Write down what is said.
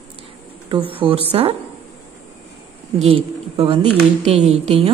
2 4s are 8. இப்போ வந்து 8ஐயும் 8ஐயும்.